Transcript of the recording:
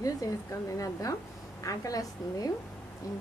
చేసుకొని తినేద్దాం, ఆకలి వస్తుంది.